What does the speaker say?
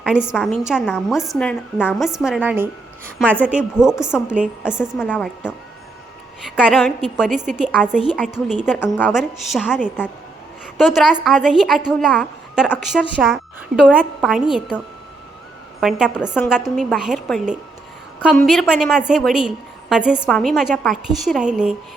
आणि स्वामींच्या नामस्मरणाने माझं ते भोक संपले असंच मला वाटतं. कारण ती परिस्थिती आजही आठवली तर अंगावर शहार येतात. तो त्रास आजही आठवला तर अक्षरशः डोळ्यात पाणी येतं. पण त्या प्रसंगातून मी बाहेर पडले. खंबीरपणे माझे वडील, माझे स्वामी माझ्या पाठीशी राहिले.